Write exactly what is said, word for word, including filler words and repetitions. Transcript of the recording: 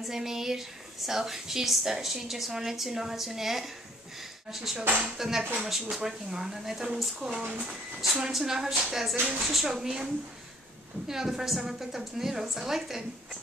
I made. So she start, she just wanted to know how to knit. She showed me the neck warmer she was working on, and I thought it was cool. And she wanted to know how she does it, and she showed me, and you know, the first time I picked up the needles, I liked it.